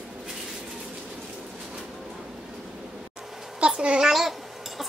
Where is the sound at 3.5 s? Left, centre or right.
Right.